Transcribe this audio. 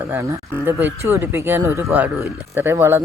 അതാണ് ഇത് വെച്ച് പിടിപ്പിക്കാൻ ഒരു പാടുമില്ല. ഇത്രയും വളം.